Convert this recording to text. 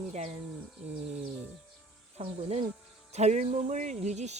이라는 이 성분은 젊음을 유지시켜.